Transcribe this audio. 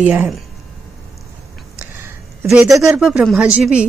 दिया है। वेदगर्भ ब्रह्मा जी भी।